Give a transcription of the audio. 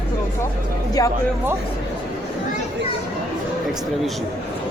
Круто. Дякуємо. Екстра.